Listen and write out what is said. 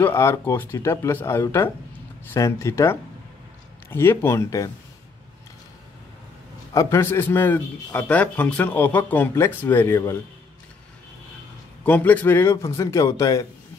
R cos theta plus iota sine theta, ये point है। अब फ्रेंड्स इसमें आता है function of a complex variable. Complex variable function क्या होता है?